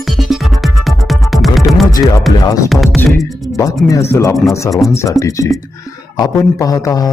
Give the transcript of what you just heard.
घटना जी आपल्या आसपासची, बातमी असेल आपणा सर्वांसाठीची. आपण पाहत आहात.